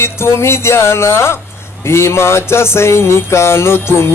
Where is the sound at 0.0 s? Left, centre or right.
Left.